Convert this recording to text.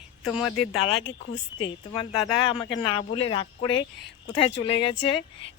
তোমাদের দাদাকে খুঁজতে। তোমার দাদা আমাকে না বলে রাগ করে কোথায় চলে গেছে।